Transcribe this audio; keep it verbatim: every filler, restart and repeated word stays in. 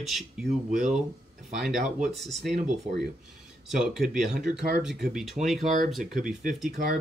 You will find out what's sustainable for you. So it could be a hundred carbs, it could be twenty carbs, it could be fifty carbs.